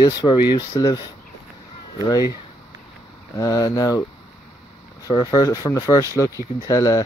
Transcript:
This is where we used to live, right? Now, from the first look, you can tell.